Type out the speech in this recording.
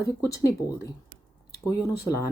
وی کچھ نہیں بولدی، کوئی اوہنوں صلاح۔